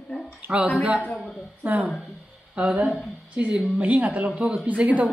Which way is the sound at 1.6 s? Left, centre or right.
Right.